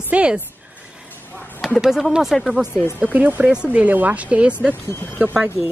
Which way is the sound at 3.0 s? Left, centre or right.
Right.